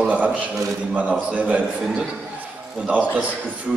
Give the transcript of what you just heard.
Toleranzschwelle, die man auch selber empfindet und auch das Gefühl.